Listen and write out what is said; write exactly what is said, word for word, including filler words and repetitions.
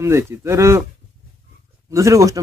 समजायची. तर दुसरी गोष्ट.